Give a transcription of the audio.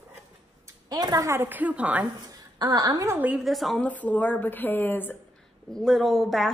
And I had a coupon. I'm gonna leave this on the floor because little bath